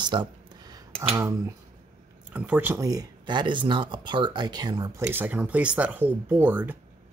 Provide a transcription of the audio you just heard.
Up. Unfortunately, that is not a part I can replace. I can replace that whole board.